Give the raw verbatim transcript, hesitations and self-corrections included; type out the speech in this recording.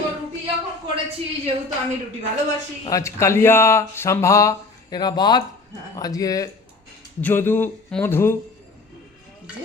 রুটি যখন করেছি, যেহেতু আমি রুটি ভালোবাসি। আজ কালিয়া সাম্ভা এরা বাদ, আজকে যদু মধু।